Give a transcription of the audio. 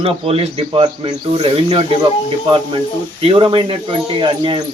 ఉన్న police department, revenue department తీవ్రమైనటువంటి అన్యాయం.